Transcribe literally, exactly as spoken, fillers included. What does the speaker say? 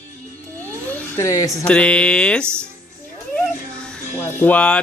Tres. Tres. Cuatro.